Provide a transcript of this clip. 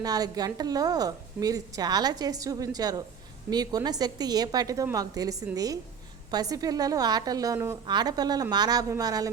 4 గంటల్లో మీరు చాలా చేసి చూపించారు. మీకున్న శక్తి ఏ పాటిదో మాకు తెలిసింది. పసిపిల్లలు ఆటల్లోనూ ఆడపిల్లల మానాభిమానాలు.